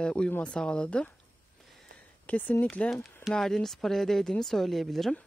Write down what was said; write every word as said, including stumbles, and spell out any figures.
Uyuma sağladı. Kesinlikle verdiğiniz paraya değdiğini söyleyebilirim.